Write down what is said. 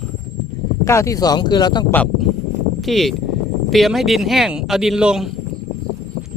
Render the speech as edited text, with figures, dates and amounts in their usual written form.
ก้าวที่สองคือเราต้องปรับ ที่เตรียมให้ดินแห้งเอาดินลง